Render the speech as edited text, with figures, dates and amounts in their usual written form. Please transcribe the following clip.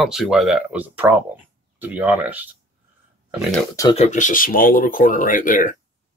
Don't see why that was a problem, to be honest. I mean, it took up just a small little corner right there.